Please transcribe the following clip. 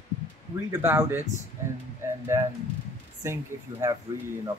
Read about it and then think if you have really an